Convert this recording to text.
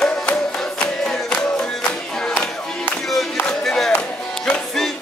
Je suis.